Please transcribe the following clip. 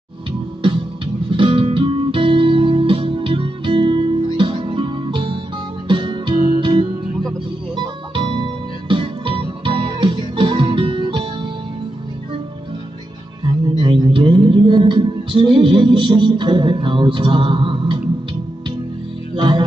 恩恩怨怨是人生的道场。来。